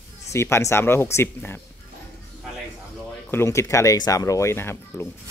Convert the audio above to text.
4,360 นะครับ ค่าแรง300 คุณลุงคิดค่าแรง300นะครับคุณลุง